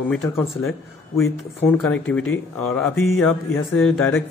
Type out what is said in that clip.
Meter console है with phone connectivity. और अभी आप यहाँ से डायरेक्ट।